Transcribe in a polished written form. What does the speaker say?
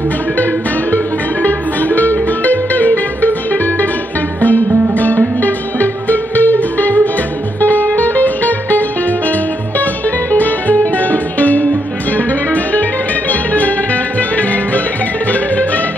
(no speech)